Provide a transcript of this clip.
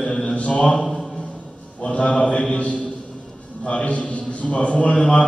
In Elmshorn und hat auch wirklich ein paar richtig super Fohlen gemacht.